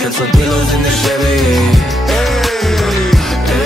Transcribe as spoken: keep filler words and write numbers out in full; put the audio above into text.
Got some pillows in the Chevy.